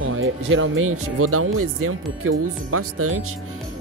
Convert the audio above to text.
Geralmente, vou dar um exemplo que eu uso bastante.